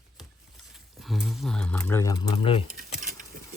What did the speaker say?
มาเลยครับมาเลย